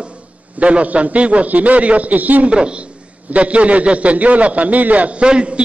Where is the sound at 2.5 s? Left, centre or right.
Right.